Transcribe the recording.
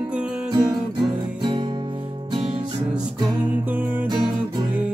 Conquer the grave. Jesus conquered the grave.